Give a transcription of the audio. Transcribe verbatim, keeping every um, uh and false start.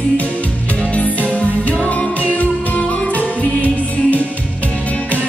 Самолеты уходят в рейсы.